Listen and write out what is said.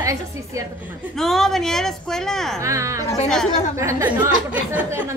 Eso sí es cierto, comadre. No, venía de la escuela. Ah, apenas ibas a No, porque eso.